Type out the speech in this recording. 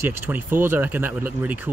CX24s. I reckon that would look really cool.